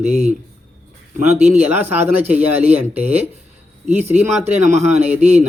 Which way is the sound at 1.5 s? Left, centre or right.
Centre.